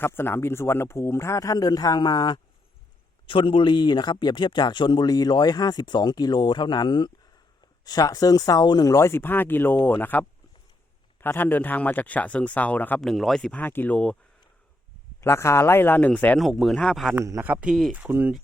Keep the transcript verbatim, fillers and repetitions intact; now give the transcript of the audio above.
ครับสนามบินสุวรรณภูมิ ถ้าท่านเดินทางมา ชลบุรีนะครับ เปรียบเทียบจากชลบุรี ร้อยห้าสิบสอง กิโลเท่านั้น ฉะเชิงเทราหนึ่งร้อยสิบห้า กิโลนะครับ ถ้าท่านเดินทางมาจากฉะเชิงเทรานะครับ หนึ่งร้อยสิบห้า กิโล ราคาไร่ละ หนึ่งแสนหกหมื่นห้าพัน นะครับ ที่คุณ